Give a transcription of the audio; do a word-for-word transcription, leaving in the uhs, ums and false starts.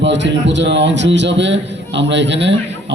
নির্বাচনী প্রচারণার অংশ হিসাবে আমরা এখানে।